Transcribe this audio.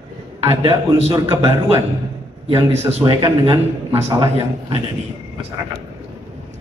Ada unsur kebaruan yang disesuaikan dengan masalah yang ada di masyarakat.